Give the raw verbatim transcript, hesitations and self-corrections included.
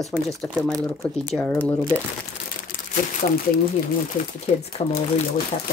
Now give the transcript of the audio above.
This one just to fill my little cookie jar a little bit with something, you know, in case the kids come over. You always have to